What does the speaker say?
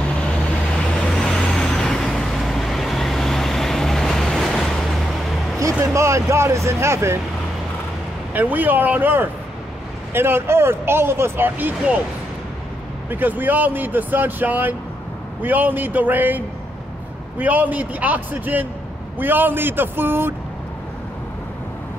Keep in mind, God is in heaven and we are on earth. And on earth, all of us are equal because we all need the sunshine. We all need the rain. We all need the oxygen. We all need the food.